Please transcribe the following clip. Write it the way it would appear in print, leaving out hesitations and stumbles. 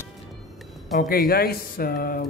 Okay guys,